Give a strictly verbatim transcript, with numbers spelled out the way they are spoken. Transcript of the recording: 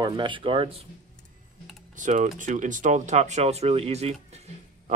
Mesh guards. So to install the top shell, it's really easy.